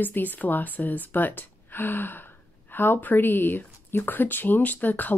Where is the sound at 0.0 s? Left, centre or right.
Left.